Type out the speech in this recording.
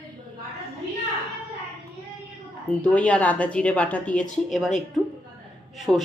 দই আর আদা জিরে বাটা দিয়েছি। এবার একটু সর্ষে।